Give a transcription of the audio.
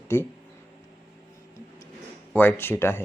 ती white sheet आहे.